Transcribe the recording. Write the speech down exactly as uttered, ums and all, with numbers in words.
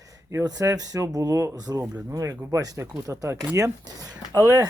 І оце все було зроблено. Ну, як ви бачите, кут атаки є. Але